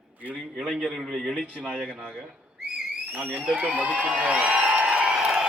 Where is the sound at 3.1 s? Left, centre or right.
Right.